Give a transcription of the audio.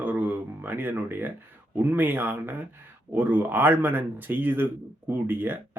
ஒரு மனிதனுடைய உண்மையான ஒரு ஆழ்மனம் செய்து கூடிய.